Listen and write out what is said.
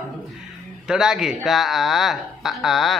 थोड़ा आगे का आ आ।